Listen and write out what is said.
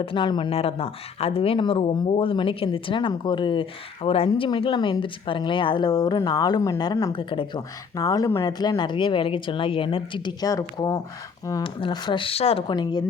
24 மணி நேரம் தான். அதுவே நம்ம ஒரு 9 மணிக்கு எழுந்திரிச்சின்னா நமக்கு ஒரு 5 மணிக்கெல்லாம் நம்ம எழுந்திரிச்சி பாருங்களேன், அதில் ஒரு 4 மணி நேரம் நமக்கு கிடைக்கும். 4 மணி நேரத்தில் நிறைய வேலைகள் செய்யலாம். எனர்ஜிட்டிக்காக இருக்கும், நல்லா ஃப்ரெஷ்ஷாக இருக்கும். நீங்கள்.